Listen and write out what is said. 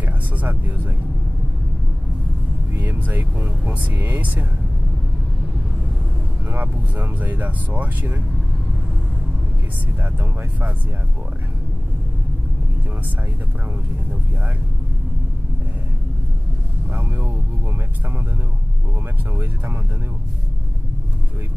Graças a Deus aí. Viemos aí com consciência. Não abusamos aí da sorte, né? O que esse cidadão vai fazer agora? Aqui tem uma saída pra onde? É no viário? É. Mas o meu Google Maps tá mandando eu. Google Maps não, o Waze tá mandando eu ir.